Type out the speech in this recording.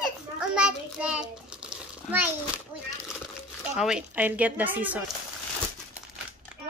On my bed. Wait. Oh, wait. I'll get the scissors.